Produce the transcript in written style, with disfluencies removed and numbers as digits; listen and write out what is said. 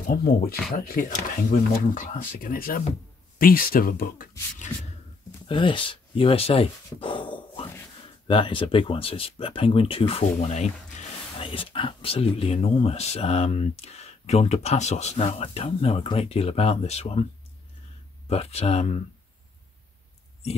One more, which is actually a Penguin Modern Classic, and it's a beast of a book. Look at this, USA. That is a big one. So it's a Penguin 2418, and it is absolutely enormous. John DePassos. Now, I don't know a great deal about this one, but